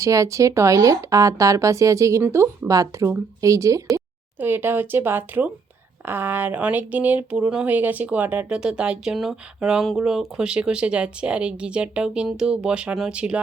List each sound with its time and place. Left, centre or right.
0.0 s speech: right
4.4 s speech: right